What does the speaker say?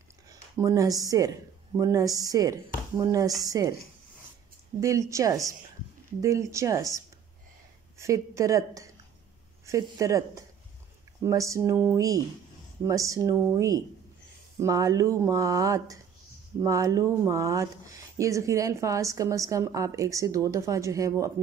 मुनहसिर, मुनहसिर, मुनहसिर। दिलचस्प, दिलचस्प। फितरत, फितरत। मसनूई, मसनूई। मालूमात, मालूमात। ये ज़ख़ीरा अल्फाज कम अज़ कम आप एक से दो दफ़ा जो है वो अपनी।